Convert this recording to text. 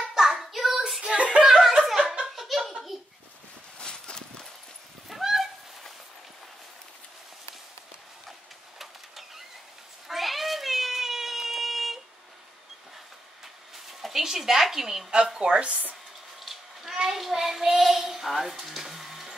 Come on. Grammy! I think she's vacuuming, of course. Hi, Grammy. Hi.